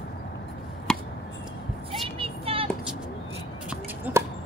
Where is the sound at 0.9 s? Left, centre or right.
Centre.